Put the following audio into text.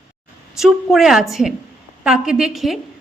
চুপ করে আছেন। তাকে দেখে।